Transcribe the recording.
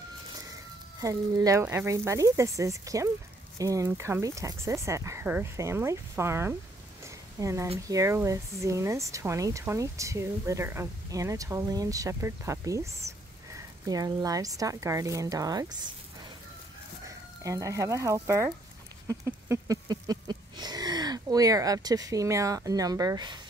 Hello everybody, this is Kim in Cumby, Texas at her family farm, and I'm here with Zena's 2022 litter of Anatolian Shepherd puppies. They are livestock guardian dogs, and I have a helper. We are up to female number